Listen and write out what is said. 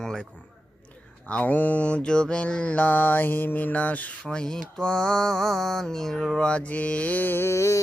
আলাইকুম। আউযু বিল্লাহি মিনাশ শাইতানির রাজিম।